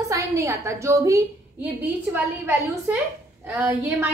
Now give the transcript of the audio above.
Sign नहीं आता, जो भी ये बीच वाली वैल्यू से ये।